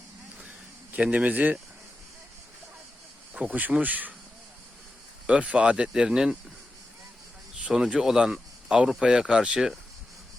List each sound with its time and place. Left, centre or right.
0.9 s speech: centre
3.3 s speech: centre
5.2 s speech: centre
7.6 s speech: centre